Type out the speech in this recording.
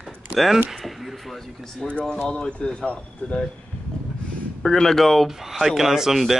Then, Beautiful, as you can see. We're going all the way to the top today. We're gonna go hiking on some damn.